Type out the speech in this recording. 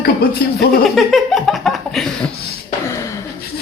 Kapatayım falan.